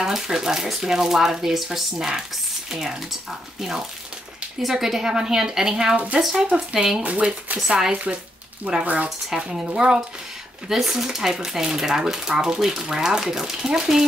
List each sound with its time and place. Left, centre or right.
0.0 s speech: centre
9.8 s speech: centre